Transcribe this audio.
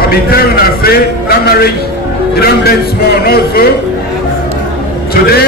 I bin tɛl una se da marej, i dɔn bɛn smɔl, nɔ so? Tide,